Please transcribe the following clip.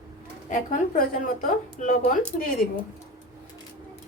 এখন প্রয়োজন মতো লবণ দিয়ে দিব।